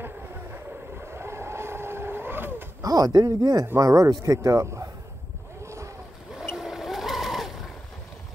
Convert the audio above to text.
Oh, I did it again. My rudder's kicked up.